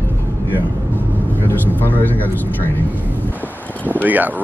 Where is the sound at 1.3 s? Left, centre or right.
Left.